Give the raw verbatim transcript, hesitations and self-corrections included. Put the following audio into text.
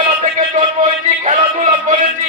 থেকে জন্ম হয়েছি, খেলাধুলা করেছি।